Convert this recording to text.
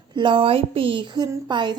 100 ปีขึ้นไป